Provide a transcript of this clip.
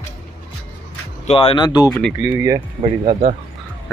तो आज ना धूप निकली हुई है बड़ी ज़्यादा।